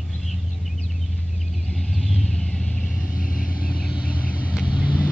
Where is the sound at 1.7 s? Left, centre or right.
Centre.